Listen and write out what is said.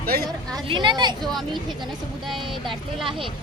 Sir, आज जो आम्ही इथे जनसमुदाय दाटलेला आहे.